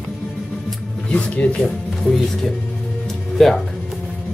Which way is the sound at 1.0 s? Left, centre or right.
Centre.